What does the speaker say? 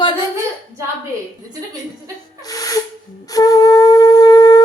যাবে।